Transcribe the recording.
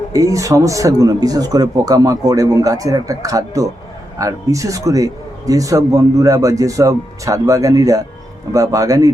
এই সমস্যাগুলো, বিশেষ করে পোকামাকড় এবং গাছের একটা খাদ্য, আর বিশেষ করে যেসব বন্ধুরা বা যেসব ছাদ বাগানিরা বা বাগানি।